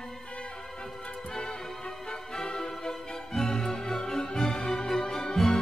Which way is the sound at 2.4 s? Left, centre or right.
Centre.